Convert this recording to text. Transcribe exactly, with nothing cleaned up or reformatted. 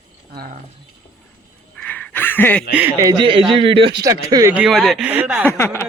हा. AG AG video टाकतो वेगीमध्ये.